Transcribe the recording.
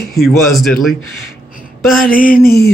He was diddly. But anywho.